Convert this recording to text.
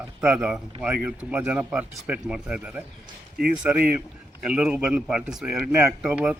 ಅರ್ಥವಾಗಿ ತುಂಬ ಜನ ಪಾರ್ಟಿಸಿಪೇಟ್ ಮಾಡ್ತಾ ಇದ್ದಾರೆ. ಈ ಸರಿ ಎಲ್ಲರಿಗೂ ಬಂದು ಪಾರ್ಟಿಸಿಪೇಟ್ 2ನೇ ಅಕ್ಟೋಬರ್.